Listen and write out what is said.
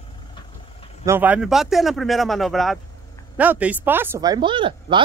Não vai me bater na primeira manobrada. Não, tem espaço, vai embora. Vai.